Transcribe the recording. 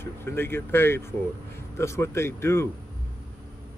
And they get paid for it. That's what they do.